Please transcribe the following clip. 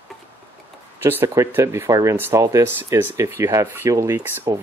Just a quick tip before I reinstall this is if you have fuel leaks over